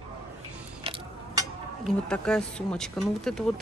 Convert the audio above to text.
И вот такая сумочка. Ну вот это вот.